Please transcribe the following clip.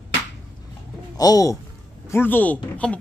어우, 불도 한번.